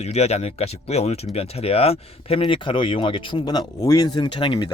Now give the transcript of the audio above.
유리하지 않을까 싶고요. 오늘 준비한 차량 패밀리카로 이용하기 충분한 5인승 차량입니다.